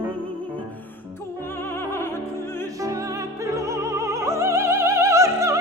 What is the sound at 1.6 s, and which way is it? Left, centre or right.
Music, centre.